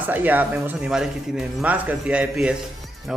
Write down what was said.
Más allá vemos animales que tienen más cantidad de pies, ¿no?